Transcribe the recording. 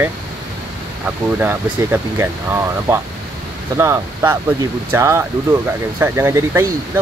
Aku nak bersihkan pinggan. Ha, nampak? Senang. Tak pergi puncak, duduk kat campsite, jangan jadi tai.